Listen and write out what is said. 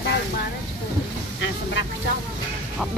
អាសម្រាប់ខ្ចប់។ អត់។